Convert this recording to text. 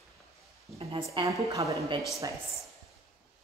And has ample cupboard and bench space.